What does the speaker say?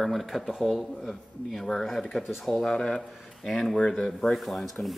I'm going to cut the hole, of, you know, where I had to cut this hole out at, and where the brake line is going to